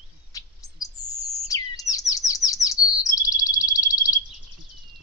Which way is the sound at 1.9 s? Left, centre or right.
Centre.